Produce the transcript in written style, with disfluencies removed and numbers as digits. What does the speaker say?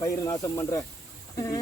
பயிர் நாசம் பண்ற.